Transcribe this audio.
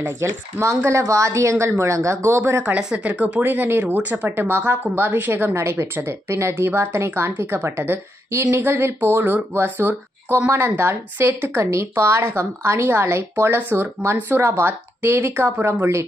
நிலையில் மங்கள வாத்தியங்கள் முழங்க கோபுர கலசத்திற்கு புனித நீர் ஊற்றப்பட்டு மகா கும்பாபிஷேகம் நடைபெற்றது. பின்னர் தீபார்த்தனை காண்பிக்கப்பட்டது. இந்நிகழ்வில் போலூர், வசூர், கொம்மனந்தாள், சேத்துக்கண்ணி, பாடகம், அணியாலை, பொலசூர், மன்சூராபாத், தேவிகாபுரம் உள்ளிட்ட